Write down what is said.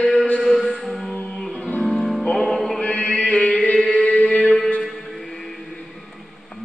The fool only aim to be.